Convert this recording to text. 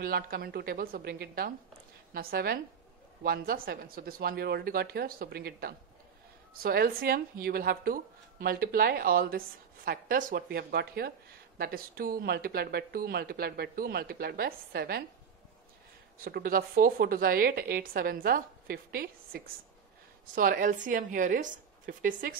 Will not come into table, so bring it down. Now 7 1s are 7. So this one we already got here, so bring it down. So LCM, you will have to multiply all these factors what we have got here. That is 2 multiplied by 2 multiplied by 2 multiplied by 7. So 2 to the 4, 4 to the 8, 8 7s are 56. So our LCM here is 56.